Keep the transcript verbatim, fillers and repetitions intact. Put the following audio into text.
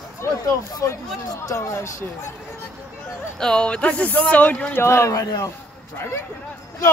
What the fuck is this dumbass shit? Oh, this is so dumb. Right now. Driving? No.